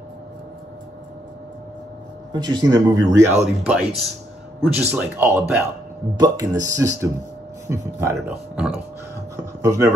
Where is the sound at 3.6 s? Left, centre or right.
Centre.